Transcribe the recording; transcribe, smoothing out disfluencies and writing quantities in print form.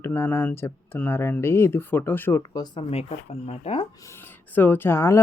అని చెప్తున్నారండి. ఇది ఫోటోషూట్ కోసం మేకప్ అనమాట. సో చాలా.